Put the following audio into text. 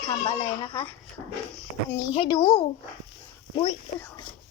ทำอะไรนะคะ อันนี้ให้ดู อุ้ย